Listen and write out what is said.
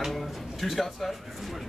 Two scouts died.